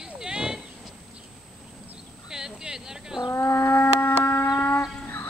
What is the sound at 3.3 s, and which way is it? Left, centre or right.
Livestock, left.